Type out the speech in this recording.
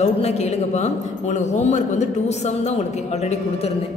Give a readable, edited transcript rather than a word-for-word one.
டவுட்னா கேளுங்கப்பா. உங்களுக்கு ஹோம்ஒர்க் வந்து 2 சம் தான் உங்களுக்கு ஆல்ரெடி கொடுத்துருந்தேன்.